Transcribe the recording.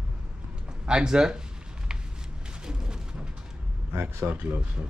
Axor. Axor gloves.